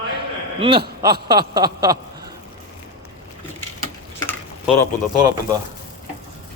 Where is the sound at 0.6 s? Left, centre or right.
Centre.